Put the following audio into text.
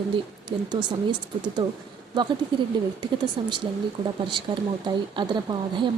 ఎంతో సమయస్ఫూర్తితో ఒకటికి రెండు వ్యక్తిగత సమస్యలన్నీ కూడా పరిష్కారం అవుతాయి. అదనపు ఆదాయం.